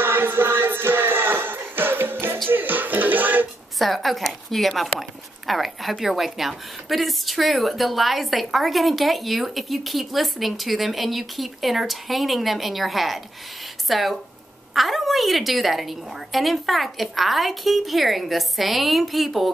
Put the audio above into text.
So, okay, you get my point. All right, I hope you're awake now. But it's true, the lies, they are going to get you if you keep listening to them and you keep entertaining them in your head. So I don't want you to do that anymore. And in fact, if I keep hearing the same people